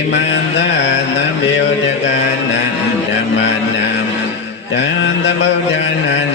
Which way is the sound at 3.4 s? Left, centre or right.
Left.